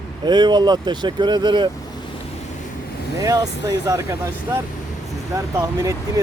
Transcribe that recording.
Eyvallah, teşekkür ederim. Neye hastayız arkadaşlar? Sizler tahmin ettiniz.